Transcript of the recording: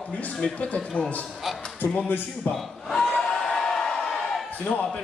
Plus, mais peut-être moins aussi. Tout le monde me suit ou pas? Sinon, on rappelle.